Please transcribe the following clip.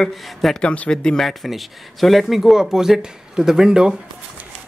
That comes with the matte finish. So let me go opposite to the window.